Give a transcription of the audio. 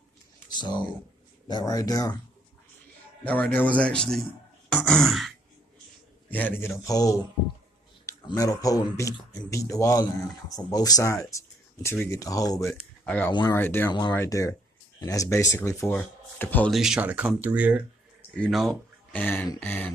So that right there was actually, you had to get a pole, a metal pole, and beat the wall down from both sides until we get the hole. But I got one right there and one right there. And that's basically for the police try to come through here, you know, and